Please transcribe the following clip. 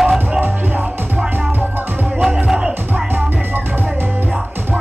Why not walk up your way? Why not make up your face?